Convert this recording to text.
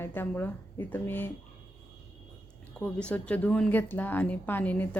त्यामुळं इथं मी कोबी स्वच्छ धुवून घेतला आणि पाणी नितळ.